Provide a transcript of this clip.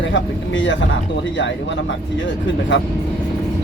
นะครับถึงมีขนาดตัวที่ใหญ่หรือว่าน้ำหนักที่เยอะขึ้นนะครับ